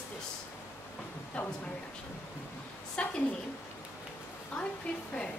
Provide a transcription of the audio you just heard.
This? That was my reaction. Secondly, I prefer